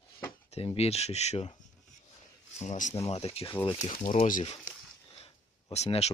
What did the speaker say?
Тим більше, що у нас нема таких великих морозів. Основне, що